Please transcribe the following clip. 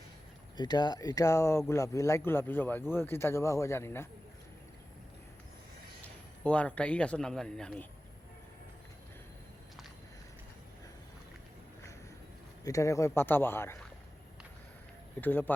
এটা গোলাপি, লাইট গোলাপি জবা, এগুলো কিতা জবা হয় জানি না। ও আর একটা এই গাছের নাম জানি না আমি। এটারে কয় পাতাবাহার। এটা হলো।